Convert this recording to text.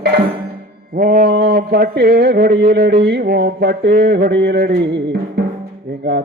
ஓ பட்டு கொடியிலடி, ஓ பட்டு கொடியிலடி, எங்க.